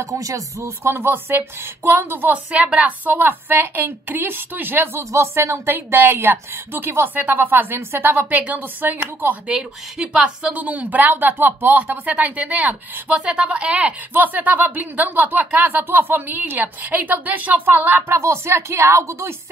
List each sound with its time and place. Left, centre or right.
0.0 s speech: right
0.8 s a woman's voice: right
2.3 s a woman's voice: right
4.9 s a woman's voice: right
5.7 s a woman's voice: right
9.5 s a woman's voice: centre; by 18.1 s right
18.1 s a woman's voice: right